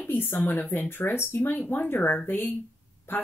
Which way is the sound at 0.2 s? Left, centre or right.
Left.